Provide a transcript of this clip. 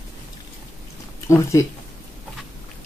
美味しい。